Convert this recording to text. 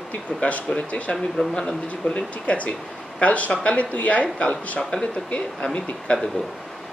প্রকাশ করেছে। স্বামী ব্রহ্মানন্দজি বললেন, ঠিক আছে, কাল সকালে তুই আয়, কালকে সকালে তোকে আমি দীক্ষা দেব।